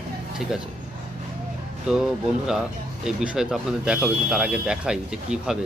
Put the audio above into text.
ঠিক আছে। তো বন্ধুরা, এই বিষয়ে তো আপনাদের দেখাবো, কিন্তু তার আগে দেখাই যে কীভাবে।